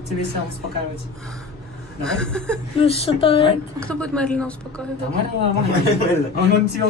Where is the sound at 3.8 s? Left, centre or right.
Centre.